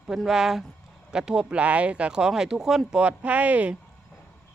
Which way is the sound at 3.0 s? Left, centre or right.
Right.